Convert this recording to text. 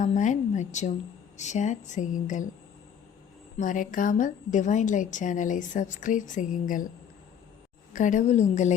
Comment மற்றும் share செய்யுங்கள். மறக்காமல் டிவைன் லைட் சேனலை சப்ஸ்கிரைப் செய்யுங்கள். கடவுள் உங்களை.